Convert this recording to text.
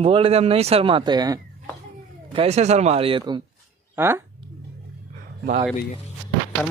बोल रहे थे हम नहीं शर्माते हैं, कैसे शर्मा रही है तुम? हाँ भाग रही है।